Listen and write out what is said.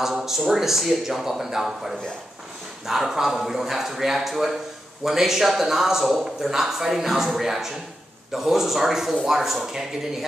So we're going to see it jump up and down quite a bit. Not a problem. We don't have to react to it. When they shut the nozzle, they're not fighting nozzle reaction. The hose is already full of water, so it can't get any